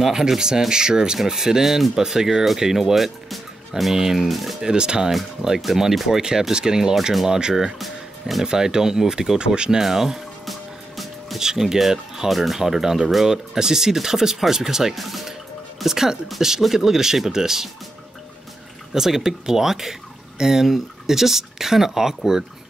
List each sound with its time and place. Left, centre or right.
0.0 s speech: centre
4.2 s speech: centre
4.6 s speech: centre
5.6 s speech: centre
7.8 s music: centre
8.5 s speech: centre
10.4 s music: centre
11.3 s speech: centre
12.3 s speech: centre
18.9 s speech: centre